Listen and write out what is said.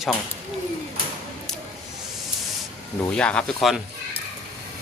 ช่อง ดูยากครับทุกคน